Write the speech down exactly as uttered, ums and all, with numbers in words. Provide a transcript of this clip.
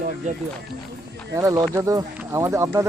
না না, লজ্জা তো আমাদের আপনাদের।